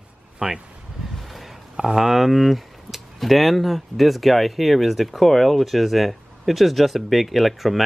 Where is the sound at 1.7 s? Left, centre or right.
Centre.